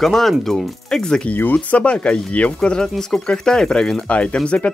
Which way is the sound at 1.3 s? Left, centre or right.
Left.